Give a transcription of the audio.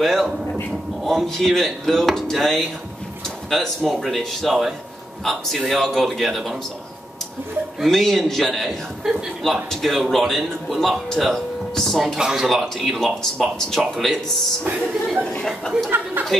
Well, I'm here at Globe today. That's more British, sorry. See, they all go together, but I'm sorry. Me and Jenny like to go running. We like to, sometimes I like to eat lots of chocolates.